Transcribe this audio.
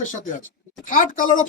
সাথে আছে। Third colour.